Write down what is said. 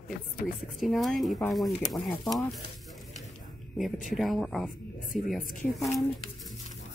It's $3.69. You buy one, you get one half off. We have a $2 off CVS coupon.